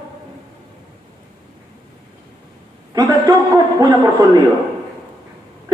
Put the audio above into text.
Kita cukup punya personil.